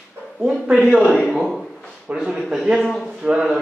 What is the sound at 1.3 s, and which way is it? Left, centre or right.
Speech, centre.